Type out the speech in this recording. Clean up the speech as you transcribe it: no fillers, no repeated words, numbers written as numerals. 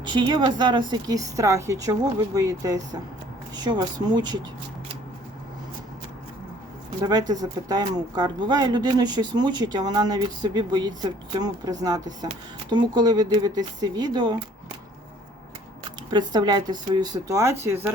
Чи є у вас зараз якісь страхи? Чого ви боїтеся? Що вас мучить? Давайте запитаємо у карт. Буває, людину щось мучить, а вона навіть собі боїться в цьому признатися. Тому, коли ви дивитесь це відео, представляйте свою ситуацію. Зараз.